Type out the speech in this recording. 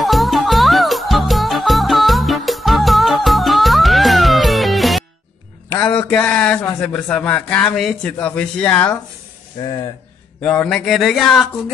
Halo guys, masih bersama kami Jit Official. Yo nek kene iki aku.